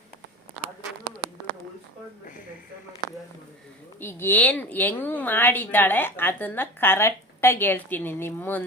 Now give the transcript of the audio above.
ಆದ್ರೂ ಇದನ್ನು ಉಳಿಸ್ಕೊಂಡು ಮತ್ತೆ ನೆಕ್ಸ್ಟ್ ಟೈಮ್ ಕ್ಲಿಯರ್ ಮಾಡೋದು. ಈಗ ಏನು ಹೆಂಗ್ ಮಾಡಿದ್ದಾಳೆ ಅದನ್ನ ಕರೆಕ್ಟಾಗಿ ಹೇಳ್ತೀನಿ ನಿಮ್ಮ.